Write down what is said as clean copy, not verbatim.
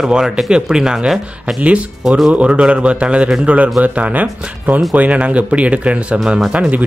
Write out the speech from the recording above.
வாலெட்டுக்கு எப்படி நாங்கள் அட்லீஸ்ட் ஒரு டாலர் வர்த்தான அல்லது $2 வர்த்தான டொன் கோயினை நாங்கள் எப்படி எடுக்கிறேன்னு சம்மந்தமாக தான் இந்த.